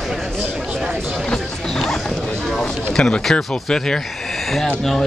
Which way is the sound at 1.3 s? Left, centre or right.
Centre.